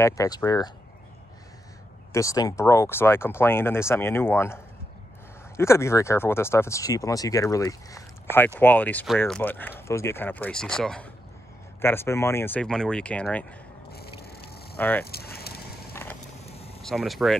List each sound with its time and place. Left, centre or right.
0.0 s speech: centre
2.1 s speech: centre
5.6 s speech: centre
14.2 s a sound: left
14.8 s speech: centre
15.0 s a sound: left
15.9 s vehicle: centre
16.4 s vehicle: centre
16.8 s speech: centre